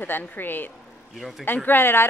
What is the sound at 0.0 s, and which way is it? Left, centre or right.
A woman's voice, left.